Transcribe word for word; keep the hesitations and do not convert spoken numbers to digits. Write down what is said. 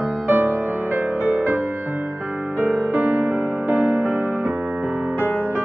(no speech)